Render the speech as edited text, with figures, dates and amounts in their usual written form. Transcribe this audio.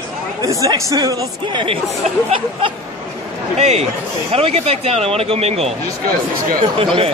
This is actually a little scary. Hey, how do I get back down? I want to go mingle. Just go, just go. Okay.